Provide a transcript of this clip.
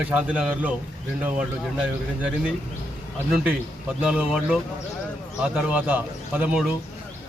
శాంతినగర్లో 2వ వార్డులో జెండా ఎగరడం జరిగింది. అన్నుంటి 14వ వార్డులో, ఆ తర్వాత 13,